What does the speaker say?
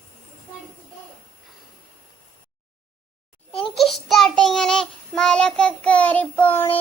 എനിക്കിഷ്ടാട്ടോ ഇങ്ങനെ മലൊക്കെ കേറി പോണ്.